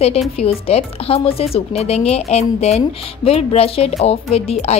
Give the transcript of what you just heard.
It in few steps. हम उसे सूखने देंगे and then we'll brush it off with the.